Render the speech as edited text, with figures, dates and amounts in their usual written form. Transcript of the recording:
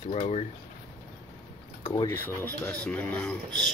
Thrower. Gorgeous little specimen though.